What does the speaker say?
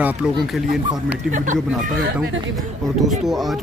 आप लोगों के लिए इंफॉर्मेटिव वीडियो बनाता रहता हूँ। और दोस्तों आज।